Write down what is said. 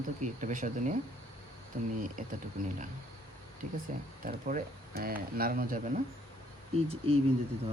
কি একটা ব্যাসার্ধ নিয়ে তুমি এতটুকু নিলা, ঠিক আছে? তারপরে নাড়ানো যাবে না, এই যে এই বিন্দুতে।